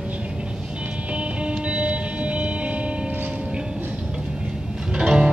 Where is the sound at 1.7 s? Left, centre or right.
Right.